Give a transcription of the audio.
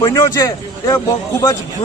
બન્યો છે એ ખૂબ જ.